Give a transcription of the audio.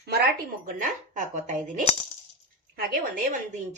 ಮರಾಠಿ ಮೊಗ್ಗನ್ನ ಹಾಕೋತಾ ಇದ್ದೀನಿ. ಹಾಗೆ ಒಂದೇ ಒಂದು ಇಂಚ್.